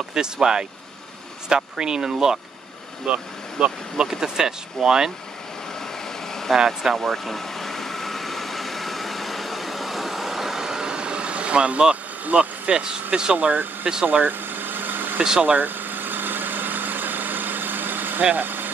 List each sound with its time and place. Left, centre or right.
0.1 s speech: centre
6.5 s speech: centre
7.0 s vehicle: centre; by 12.9 s right
13.1 s speech: right
14.1 s vehicle: right
15.4 s a sound: right
18.3 s speech: right